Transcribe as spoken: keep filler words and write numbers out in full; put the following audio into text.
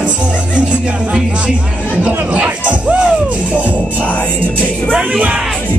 You can never be a sheep, now you love life. Woo! The whole pie in the bakery. Where you at?